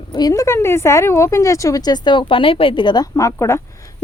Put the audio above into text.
ఎందుకండి శారీ ఓపెన్ చేసి చూపించేస్తే ఒక పని అయిపోయింది కదా మాకు కూడా.